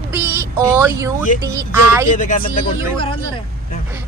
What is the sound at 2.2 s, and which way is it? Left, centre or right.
Speech, left.